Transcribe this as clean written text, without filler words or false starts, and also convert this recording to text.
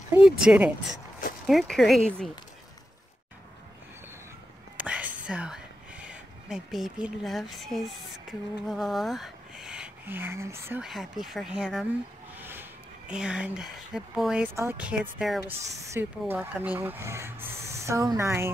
No, you didn't. You're crazy. So, my baby loves his school, and I'm so happy for him. And the boys, all the kids there were super welcoming, so nice.